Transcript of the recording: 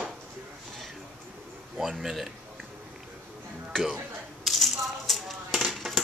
1 minute. Go.